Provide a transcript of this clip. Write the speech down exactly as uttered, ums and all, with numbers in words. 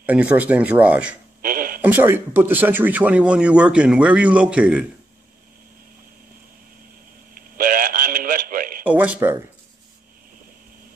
And your first name's Raj. Mm-hmm. I'm sorry, but the Century twenty-one you work in, where are you located? But I, I'm in Westbury. Oh, Westbury.